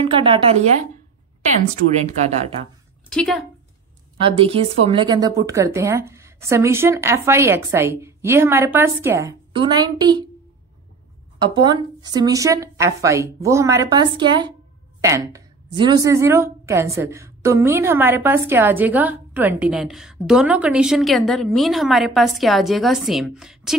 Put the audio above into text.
का डाटा लिया है, 10 स्टूडेंट का डाटा, ठीक है। अब देखिए इस फॉर्मूले के अंदर पुट करते हैं, summation FI XI, ये हमारे पास क्या है 290 upon summation FI, वो हमारे पास क्या है 10, 0 से 0 कैंसिल, तो मीन हमारे पास क्या आ जाएगा 29। दोनों कंडीशन के अंदर मीन हमारे पास क्या आ जाएगा सेम, ठीक।